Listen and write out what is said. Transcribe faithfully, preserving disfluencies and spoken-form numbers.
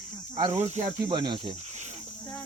આ રોડ ક્યારથી બન્યો છે?